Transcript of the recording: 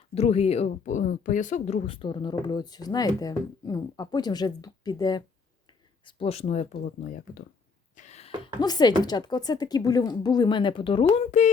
Другий поясок, другу сторону роблю оцю, знаєте, ну, а потім вже піде сплошне полотно, як то. Ну все, дівчатка, оце такі були в мене подарунки.